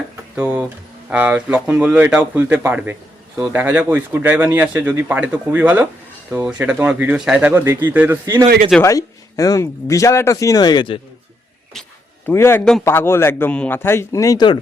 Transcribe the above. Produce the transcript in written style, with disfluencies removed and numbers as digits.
তো লক্ষণ বললো এটাও খুলতে পারবে। তো দেখা যাক, ও স্ক্রুড্রাইভার নিয়ে আসছে, যদি পারে তো খুবই ভালো। তো সেটা তোমার ভিডিও সাথে থাকো, দেখি। তো এই তো সিন হয়ে গেছে ভাই, একদম বিশাল একটা সিন হয়ে গেছে। তুইও একদম পাগল, একদম মাথায় নেই তোর।